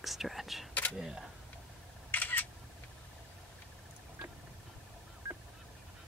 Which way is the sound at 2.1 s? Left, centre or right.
Left.